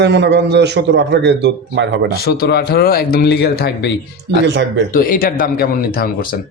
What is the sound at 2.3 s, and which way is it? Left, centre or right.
A man's voice, left.